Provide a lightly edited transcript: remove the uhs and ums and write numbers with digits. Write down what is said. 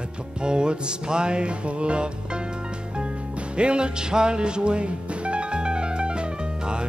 Let the poets pipe of love in their childish way. I